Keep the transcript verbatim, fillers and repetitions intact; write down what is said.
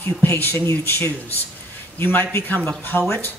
Occupation you choose. You might become a poet.